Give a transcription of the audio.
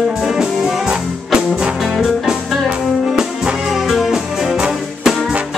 (no speech)